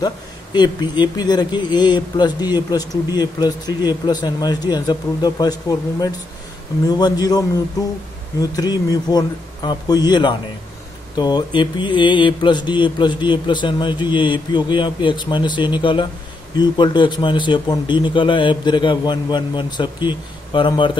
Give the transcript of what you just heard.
The AP दे रखी है A, A plus D, A plus 2D, A plus 3D, A plus N minus D। Answer prove the first four moments mu 1 0, mu 2, mu 3, mu 4 आपको ये लाने हैं। तो AP A, A plus D, A plus D, A plus N minus D, ये AP हो गई आपकी। X minus ए निकाला, u equal to x minus a upon d निकाला, एफ दे रखा है 1 1 1 सबकी बारंबारता।